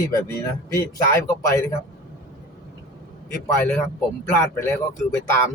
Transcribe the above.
แบบนี้นะพี่ซ้ายก็ไปนะครับ พี่ไปเลยครับ ผมพลาดไปแล้วก็คือไปตาม